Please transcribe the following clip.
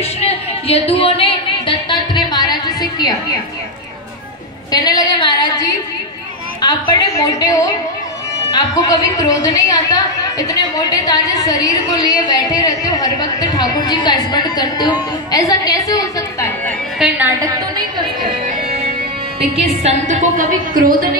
प्रश्न यदुओं ने दत्तात्रेय महाराज से किया। कहने लगे, महाराज जी आप बड़े मोटे हो, आपको कभी क्रोध नहीं आता? इतने मोटे ताजे शरीर को लिए बैठे रहते हो, हर वक्त ठाकुर जी का स्मरण करते हो, ऐसा कैसे हो सकता है? कहीं नाटक तो नहीं करते? देखिए, संत को कभी क्रोध नहीं।